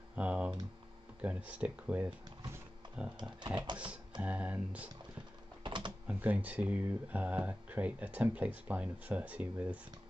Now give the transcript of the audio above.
I'm going to stick with X, and I'm going to create a template spline of 30 with